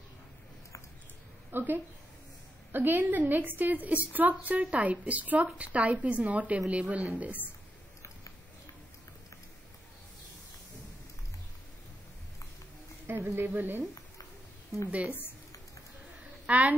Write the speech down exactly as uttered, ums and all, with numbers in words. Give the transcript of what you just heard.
Okay. Again, the next is structure type. Struct type is not available in this. Available in this. And